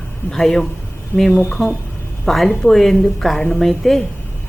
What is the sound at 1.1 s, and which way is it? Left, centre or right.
Speech, right.